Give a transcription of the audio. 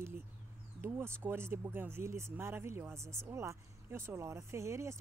Duas cores de buganvílias maravilhosas. Olá, eu sou Laura Ferreira e este